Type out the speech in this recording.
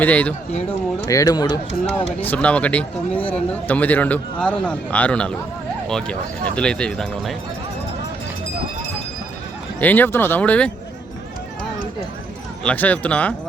95 73 73 01 01 92 92 64. 64. Okay okay. ఎద్దులు అయితే ఈ విధంగా ఉన్నాయి. ఏం చెప్తున్నావు తమ్ముడు ఇవి? లక్ష చెప్తున్నావా?